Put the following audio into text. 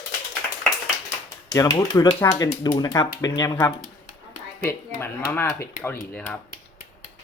เดี๋ยวเราพูดคุยรสชาติกันดูนะครับ เป็นไงบ้างครับ เผ็ดเหมือนมาม่าเผ็ดเกาหลีเลยครับ